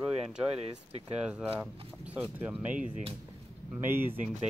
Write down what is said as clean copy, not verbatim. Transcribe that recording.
Really enjoy this because absolutely amazing, amazing day.